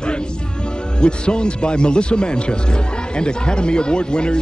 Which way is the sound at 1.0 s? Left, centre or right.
Left.